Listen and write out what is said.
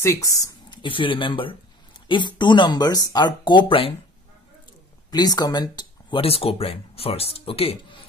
6, if you remember, if two numbers are coprime, please comment what is coprime first, okay?